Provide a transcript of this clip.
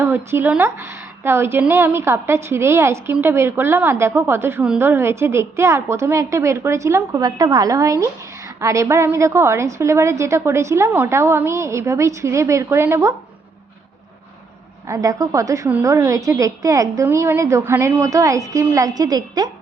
হচ্ছিল না, তা ওই জন্যেই আমি কাপটা ছিঁড়েই আইসক্রিমটা বের করলাম। আর দেখো কত সুন্দর হয়েছে দেখতে। আর প্রথমে একটা বের করেছিলাম, খুব একটা ভালো হয়নি। আর এবার আমি দেখো অরেঞ্জ ফ্লেভারের যেটা করেছিলাম ওটাও আমি এইভাবেই ছিঁড়ে বের করে নেব। আর দেখো কত সুন্দর হয়েছে দেখতে, একদমই মানে দোকানের মতো আইসক্রিম লাগছে দেখতে।